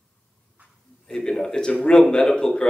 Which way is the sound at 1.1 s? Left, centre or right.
Centre.